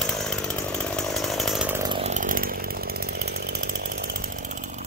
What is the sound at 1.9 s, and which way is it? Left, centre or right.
Chainsaw, right.